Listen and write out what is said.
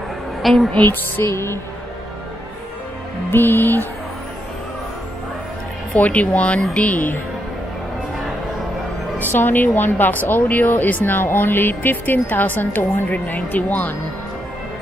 MHC B41D. Sony One Box Audio is now only 15,291.